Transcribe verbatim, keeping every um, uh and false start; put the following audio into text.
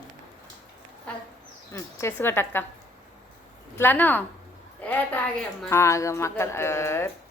చేసుకోటక్క ఇట్లాను. ఏ తాగే అమ్మా. ఆగ మక్కలు.